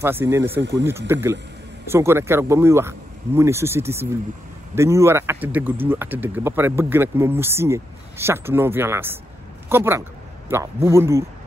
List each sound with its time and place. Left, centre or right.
0.0 s speech: centre
0.6 s speech: right
0.8 s speech: centre